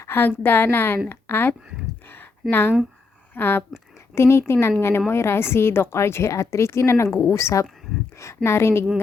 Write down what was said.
Hagdanan at nang tinitingnan nga ni Moira si Doc RJ at Richie na nag-uusap, narinig.